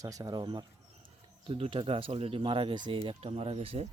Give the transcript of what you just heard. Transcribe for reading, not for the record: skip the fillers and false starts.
আছে আরও আমার। তো দুটা গাছ অলরেডি মারা গেছে, এই একটা মারা গেছে।